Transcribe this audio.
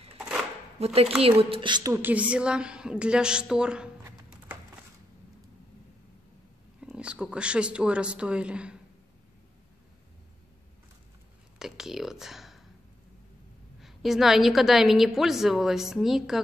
Вот такие вот штуки взяла для штор. Сколько? 6 евро стоили. Такие вот. Не знаю, никогда ими не пользовалась. Никогда.